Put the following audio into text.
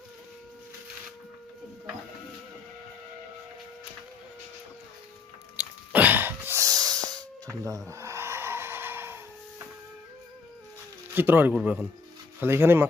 ঠান্ডা। কি তরকারি করবো এখন? তাহলে এখানে।